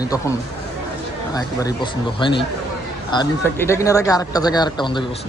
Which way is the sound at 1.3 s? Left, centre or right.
Centre.